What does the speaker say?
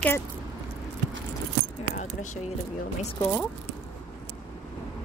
Here, I'm gonna show you the view of my school.